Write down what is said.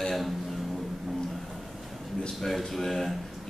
Due aspect.